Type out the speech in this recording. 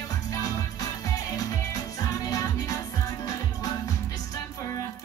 This time for Africa.